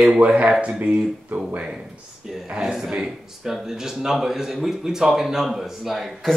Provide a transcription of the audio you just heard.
It would have to be the Wayans. Yeah, it has to be. It's just number. We talking numbers like. Because